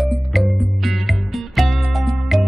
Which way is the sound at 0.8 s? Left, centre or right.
Centre.